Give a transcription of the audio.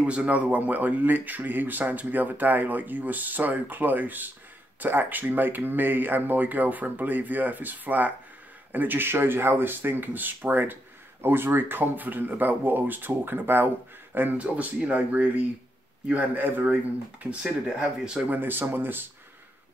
Was another one where I literally, he was saying to me the other day, like, you were so close to actually making me and my girlfriend believe the earth is flat. And it just shows you how this thing can spread. I was very confident about what I was talking about. And obviously, you know, really, you hadn't ever even considered it, have you? So when there's someone that's